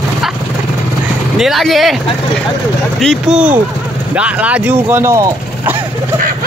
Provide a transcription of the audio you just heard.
Ni lagi. Tipu. Dak laju kono.